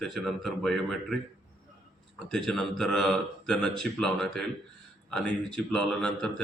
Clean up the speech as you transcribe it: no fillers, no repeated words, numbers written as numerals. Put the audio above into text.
त्याच्यानंतर बायोमेट्रिक, त्याच्यानंतर त्यांना चिप लावण्यात येईल आणि चिप लावल्यानंतर.